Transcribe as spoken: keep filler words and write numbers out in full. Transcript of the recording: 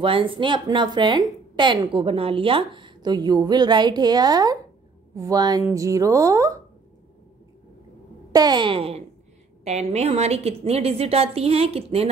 Once ने अपना friend ten को बना लिया, तो you will write here one zero ten. Ten में हमारी कितनी डिजिट आती हैं, कितने?